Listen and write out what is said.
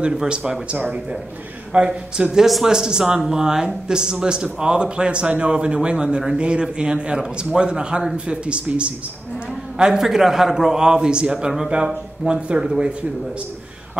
Diversify what's already there. All right, so this list is online. This is a list of all the plants I know of in New England that are native and edible. It's more than 150 species. I haven't figured out how to grow all these yet, but I'm about 1/3 of the way through the list.